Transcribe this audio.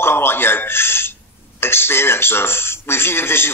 Kind of like, you know, experience of, with you.